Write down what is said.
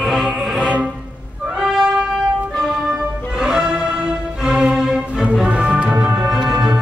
(no speech)